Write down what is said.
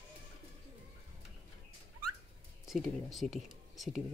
सीटी बजाओ, सीटी सीटी बजाओ।